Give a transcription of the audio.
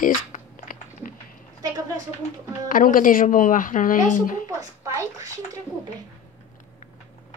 Stai că vreau să o pun. Aruncă deja bomba. Vreau să o pun pe Spike și între cupe.